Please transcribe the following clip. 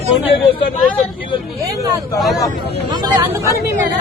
ఏం కాదు, మమ్మల్ని అందుకని మేము.